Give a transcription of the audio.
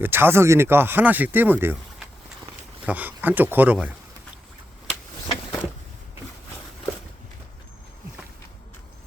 자석이니까 하나씩 떼면 돼요. 자, 한쪽 걸어봐요.